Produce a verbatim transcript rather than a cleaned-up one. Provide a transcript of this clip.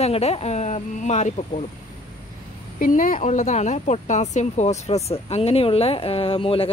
അങ്ങോട്ട് മാറിപ്പൊക്കോളും. പിന്നെ ഉള്ളതാണ് പൊട്ടാസ്യം, ഫോസ്ഫറസ് അങ്ങനെയുള്ള മൂലക.